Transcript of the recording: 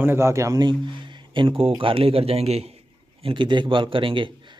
हमने कहा कि हम नहीं इनको घर लेकर जाएंगे, इनकी देखभाल करेंगे।